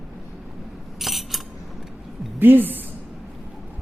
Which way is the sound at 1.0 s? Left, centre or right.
Centre.